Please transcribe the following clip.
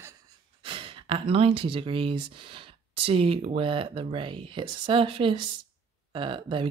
at 90 degrees to where the ray hits the surface. There we